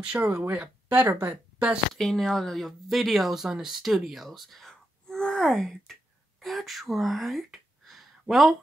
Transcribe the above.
Sure, we're better, but best in all of your videos on the studios. Right. That's right. Well,